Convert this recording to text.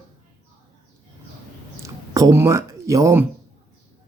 ผมอะยอม